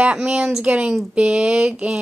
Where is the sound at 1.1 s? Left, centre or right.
Centre.